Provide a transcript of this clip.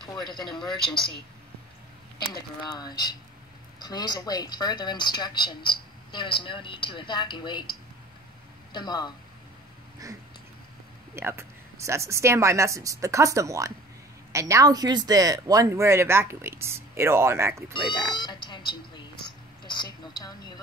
Report of an emergency in the garage. Please await further instructions. There is no need to evacuate the mall. Yep. So that's the standby message, the custom one. And now here's the one where it evacuates. It'll automatically play that. Attention please. The signal tone you've